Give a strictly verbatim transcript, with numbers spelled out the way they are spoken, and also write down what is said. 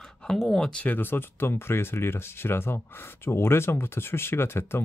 항공워치에도 써줬던 bracelet이라서 좀 오래전부터 출시가 됐던.